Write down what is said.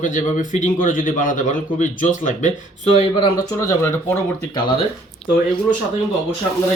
যেভাবে ফিটিং করে যদি বানাতে পারেন খুবই জোস লাগবে। সো এবার আমরা চলে যাবো এটা পরবর্তী কালারে। তো এগুলোর সাথে কিন্তু অবশ্যই আপনারা